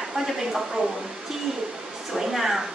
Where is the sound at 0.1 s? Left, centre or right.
Centre.